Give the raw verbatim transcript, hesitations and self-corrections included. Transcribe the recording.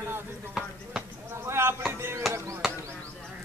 ओए अपनी टीम ही रखो।